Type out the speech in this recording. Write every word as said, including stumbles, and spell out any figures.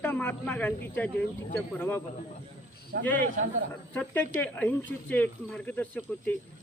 महात्मा गांधीच्या जयंतीच्या पर्वावर जे सत्याचे, अहिंसेचे एक मार्गदर्शक होते.